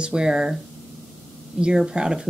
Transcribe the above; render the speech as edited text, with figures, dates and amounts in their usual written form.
Where you're proud of who